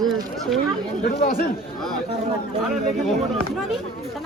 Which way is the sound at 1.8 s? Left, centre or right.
Centre.